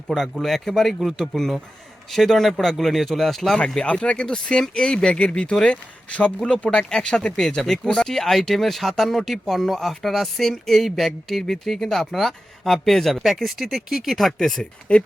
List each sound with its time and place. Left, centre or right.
0.1 s speech: centre
3.8 s speech: left; by 14.3 s centre
14.3 s speech: centre
14.9 s speech: left